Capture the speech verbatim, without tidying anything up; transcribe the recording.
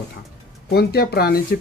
कोणत्या प्राण्याचे?